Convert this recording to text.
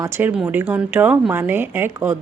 মাছের মুড়িঘণ্ট মানে এক।